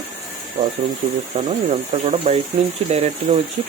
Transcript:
Washroom చూపిస్తాను. ఇదంతా కూడా బయట నుంచి డైరెక్ట్గా వచ్చి.